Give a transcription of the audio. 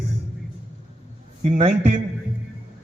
In 19.